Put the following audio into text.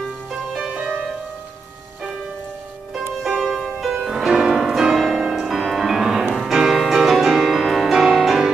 (no speech)